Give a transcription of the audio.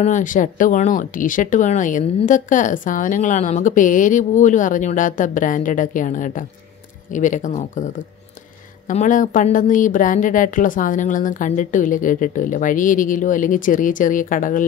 വേണോ, ഷർട്ട് വേണോ, ടീഷർട്ട് വേണോ, എന്തൊക്കെ സാധനങ്ങളാണ്. നമുക്ക് പേര് പോലും അറിഞ്ഞുകൂടാത്ത ബ്രാൻഡഡൊക്കെയാണ് കേട്ടോ ഇവരൊക്കെ നോക്കുന്നത്. നമ്മൾ പണ്ടൊന്നും ഈ ബ്രാൻഡഡായിട്ടുള്ള സാധനങ്ങളൊന്നും കണ്ടിട്ടുമില്ല, കേട്ടിട്ടുമില്ല. വഴിയരികിലോ അല്ലെങ്കിൽ ചെറിയ ചെറിയ കടകളിൽ.